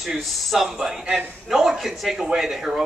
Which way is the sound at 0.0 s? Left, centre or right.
Centre.